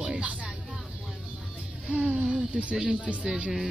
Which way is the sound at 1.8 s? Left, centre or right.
Right.